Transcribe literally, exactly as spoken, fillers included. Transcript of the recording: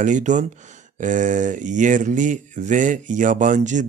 Kalydon e, yerli ve yabancı.